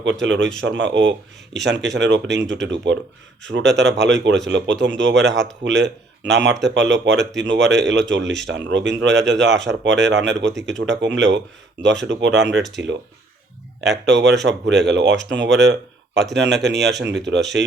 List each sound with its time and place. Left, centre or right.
0.0 s speech: right
14.0 s speech: right